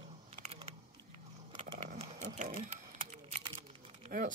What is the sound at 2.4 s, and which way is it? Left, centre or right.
Typing, right.